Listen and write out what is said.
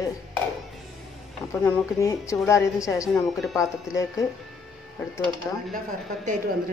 അപ്പോൾ നമുക്കിനി ചൂടാറിയതിന് ശേഷം നമുക്കൊരു പാത്രത്തിലേക്ക് എടുത്ത് വെക്കാം. നല്ല പെർഫെക്റ്റ് ആയിട്ട് വന്നിട്ടുണ്ട്.